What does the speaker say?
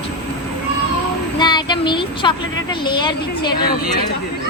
না, এটা মিল্ক চকলেটের একটা লেয়ার দিচ্ছে এটার উপরে।